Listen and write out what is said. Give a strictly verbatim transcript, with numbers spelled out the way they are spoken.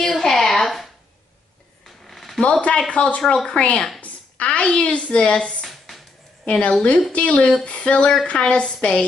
You have multicultural cramps. I use this in a loop-de-loop filler kind of space.